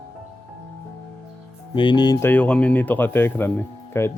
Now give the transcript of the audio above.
May iniintay kami nito kaTechRam eh. Kahit